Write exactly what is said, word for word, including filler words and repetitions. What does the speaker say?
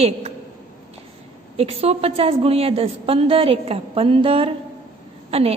એક. એકસો પચાસ ગુણ્યા દસ પંદર, એકા પંદર અને.